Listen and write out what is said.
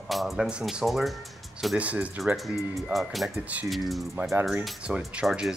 Lensun Solar. So this is directly connected to my battery, so it charges.